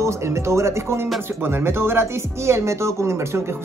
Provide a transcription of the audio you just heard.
El método gratis con inversión, bueno, el método gratis y el método con inversión, que es